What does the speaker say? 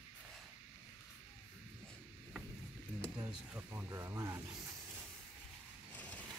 Than it does up on dry land.